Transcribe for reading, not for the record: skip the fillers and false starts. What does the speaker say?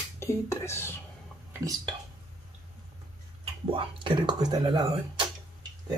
Y tres. Listo. Buah, qué rico que está el helado, ¿eh?